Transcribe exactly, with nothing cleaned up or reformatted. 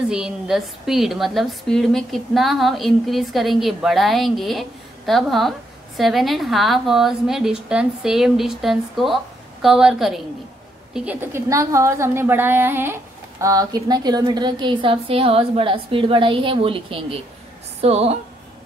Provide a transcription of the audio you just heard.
In the speed, मतलब speed में कितना हम इंक्रीज करेंगे, बढ़ाएंगे, तब हम seven and half hours में distance, same distance को कवर करेंगे। ठीक है, तो कितना आवर्स हमने बढ़ाया है, आ, कितना किलोमीटर के हिसाब से आवर्स बढ़ा, स्पीड बढ़ाई है, वो लिखेंगे। सो।